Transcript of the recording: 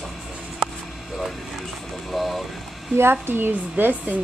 Something that I could use for the vlog. You have to use this in